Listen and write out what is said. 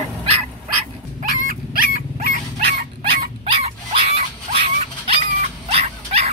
(no speech)